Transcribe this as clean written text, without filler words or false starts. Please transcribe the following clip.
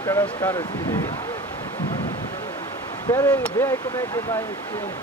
Esperar os caras virem aí. Espera aí, vê aí como é que vai aqui.